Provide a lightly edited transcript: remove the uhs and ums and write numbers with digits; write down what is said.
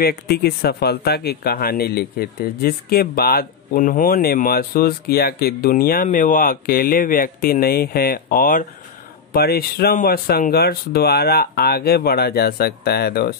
व्यक्ति की सफलता की कहानी लिखी थी, जिसके बाद उन्होंने महसूस किया कि दुनिया में वह अकेले व्यक्ति नहीं है और परिश्रम व संघर्ष द्वारा आगे बढ़ा जा सकता है। दोस्तों।